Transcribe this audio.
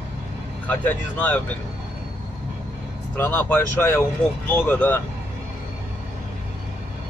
Хотя не знаю, блин. Страна большая, умов много, да.